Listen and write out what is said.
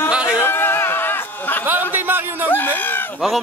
Mario? Waarom deed Mario nou niet mee? Waarom?